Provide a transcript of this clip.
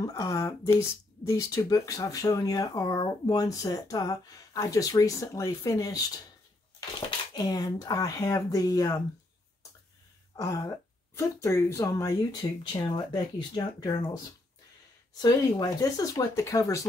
These two books I've shown you are ones that I just recently finished, and I have the flip-throughs on my YouTube channel at Becky's Junk Journals. So anyway, this is what the covers